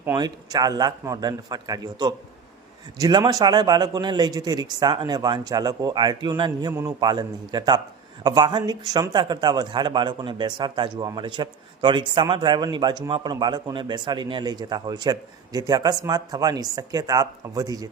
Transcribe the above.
.4 લાખનો દંડ ફટકાર્યો હતો. જિલ્લામાં શાળાએ બાળકોને લઈ જતી રિક્ષા અને વાહન ચાલકો આરટીઓના નિયમોનું પાલન નહીં કરતા વાહનની ક્ષમતા કરતાં વધારે બાળકોને બેસાડતા જોવા મળે છે, તો રિક્ષામાં ડ્રાઈવરની બાજુમાં પણ બાળકોને બેસાડીને લઈ જતા હોય છે, જેથી અકસ્માત થવાની શક્યતા વધી જતી.